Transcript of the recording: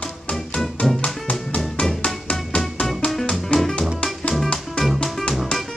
(no speech)